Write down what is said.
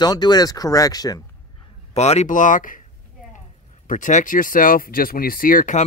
Don't do it as correction. Body block. Protect yourself. Just when you see her coming.